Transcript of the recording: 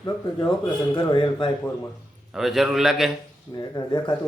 Doctor કે operation કરો L5-4માં. હવે જરૂર લાગે? ને એટલે દેખાતું.